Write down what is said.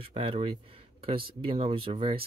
Battery, because BMWs are very